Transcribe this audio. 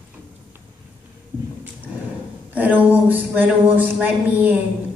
Little wolves, little wolves, let me in.